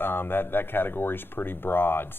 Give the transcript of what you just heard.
That category is pretty broad.